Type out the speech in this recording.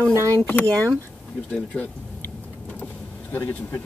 9 p.m. You can stay in the truck. Just gotta get some pictures.